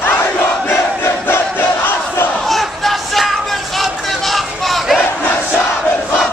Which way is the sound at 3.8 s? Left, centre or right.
Centre.